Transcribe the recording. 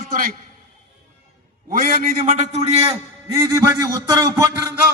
துறை உயர் நீதிமன்றத்துடைய நீதிபதி உத்தரவு போட்டிருந்தோம்.